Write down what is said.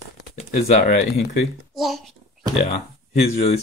Is that right, Hinckley? Yeah. Yeah, he's really